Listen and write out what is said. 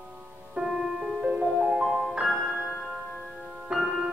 (no speech)